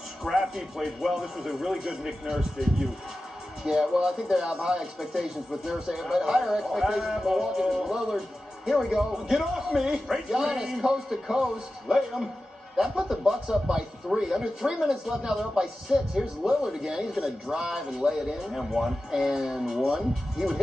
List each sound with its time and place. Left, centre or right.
0.4 s a man's voice: centre